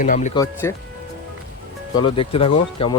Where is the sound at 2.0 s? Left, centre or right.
Centre.